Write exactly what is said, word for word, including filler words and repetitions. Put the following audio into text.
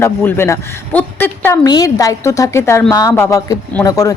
ভুলবে না। প্রত্যেকটা মেয়ের দায়িত্ব থাকে তার মা বাবাকে মনে করো।